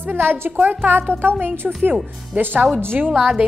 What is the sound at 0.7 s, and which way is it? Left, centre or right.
Speech, right.